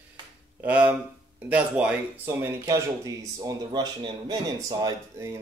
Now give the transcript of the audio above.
That's why so many casualties on the Russian and Romanian side.